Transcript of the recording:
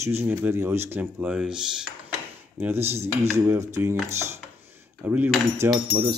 Using a bloody hose clamp pliers. You know, this is the easy way of doing it. I really, really doubt.